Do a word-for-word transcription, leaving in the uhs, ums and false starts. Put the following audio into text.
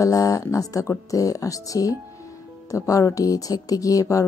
বেলা নাস্তা করতে আসছি, তো পাউরুটি ছেঁকতে গিয়ে পাউরুটি।